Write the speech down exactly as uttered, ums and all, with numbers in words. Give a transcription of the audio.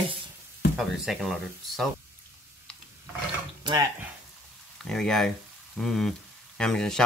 Probably the second lot of salt. Ah, there we go. Mmm. Comes and